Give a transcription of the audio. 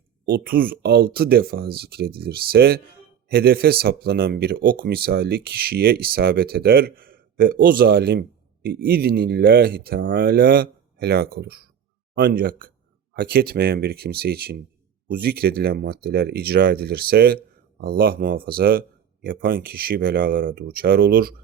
36 defa zikredilirse hedefe saplanan bir ok misali kişiye isabet eder ve o zalim biiznillahi teala helak olur. Ancak hak etmeyen bir kimse için bu zikredilen maddeler icra edilirse Allah muhafaza yapan kişi belalara duçar olur.